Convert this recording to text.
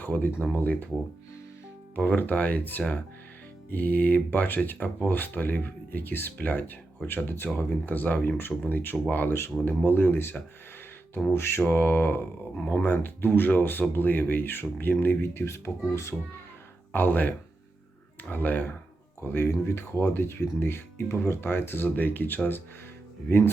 Ходить на молитву, повертається і бачить апостолів, які сплять. Хоча до цього він казав їм, щоб вони чували, щоб вони молилися, тому що момент дуже особливий, щоб їм не війти в спокусу. Але коли він відходить від них і повертається за деякий час, він